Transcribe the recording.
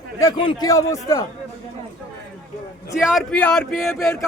দেখুন কি অবস্থা। জিআরপি আরপিএফ এর।